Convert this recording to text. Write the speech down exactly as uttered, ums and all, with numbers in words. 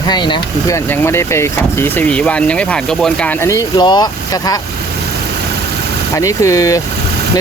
ให้นะเพื่อนๆยังไม่ได้ไปขัดสีสวีวันยังไม่ผ่านกระบวนการ อันนี้ล้อกระทะ อันนี้คือ ใน